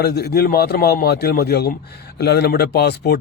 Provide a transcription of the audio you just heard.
ഇതിൽ മാത്രം മാറ്റിയാൽ മതിയാകും. അല്ലാതെ നമ്മുടെ പാസ്പോർട്ട്.